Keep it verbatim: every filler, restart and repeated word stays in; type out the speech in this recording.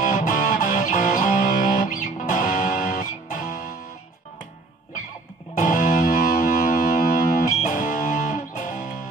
(no speech)